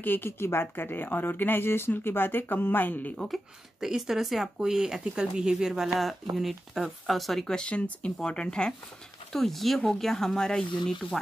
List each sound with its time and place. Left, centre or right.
0.0 s speech: left
3.8 s speech: centre
7.4 s speech: centre
9.3 s speech: centre